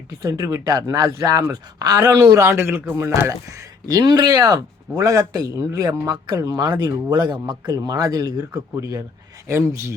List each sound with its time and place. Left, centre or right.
0.2 s speech: right
2.0 s speech: right
7.7 s speech: right
9.5 s speech: right